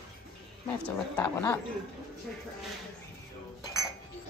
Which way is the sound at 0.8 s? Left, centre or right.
Centre.